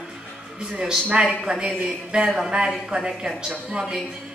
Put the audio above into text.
Bizonyos Márika néni, Bella Márika, nekem csak mami.